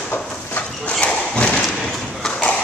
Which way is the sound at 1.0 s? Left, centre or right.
Left.